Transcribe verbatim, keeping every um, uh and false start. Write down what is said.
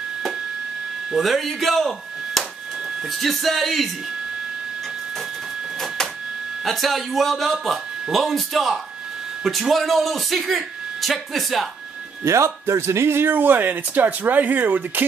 Well, there you go. It's just that easy. That's how you weld up a Lone Star. But you wanna know a little secret? Check this out. Yep, there's an easier way, and it starts right here with the king.